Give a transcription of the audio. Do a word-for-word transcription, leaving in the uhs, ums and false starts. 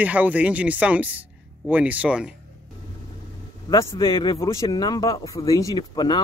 How the engine sounds when it's on. That's the revolution number of the engine now.